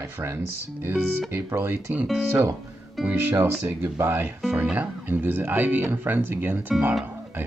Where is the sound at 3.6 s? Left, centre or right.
Right.